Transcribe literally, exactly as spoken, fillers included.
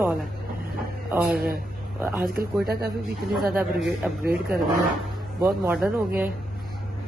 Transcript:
Hall है। और आजकल क्वेटा कैफ़े भी इतनी ज़्यादा अपग्रेड कर दिया है, बहुत मॉडर्न हो गया है।